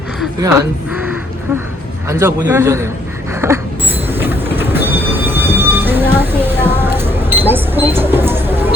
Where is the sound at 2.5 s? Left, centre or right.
Centre.